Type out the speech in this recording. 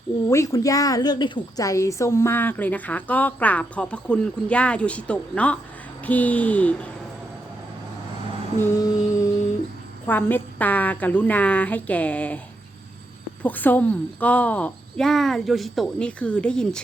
อุ้ยคุณย่าเลือกได้ถูกใจส้มมากเลยนะคะ ก็กราบขอบพระคุณคุณย่าโยชิโตะเนาะที่ มีความเมตตากรุณาให้แก่ พวกส้มก็ย่าโยชิโตะนี่คือได้ยิน